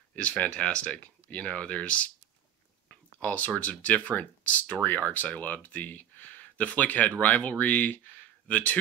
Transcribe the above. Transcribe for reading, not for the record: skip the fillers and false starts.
is fantastic. You know, there's all sorts of different story arcs I loved. The Flickhead rivalry, the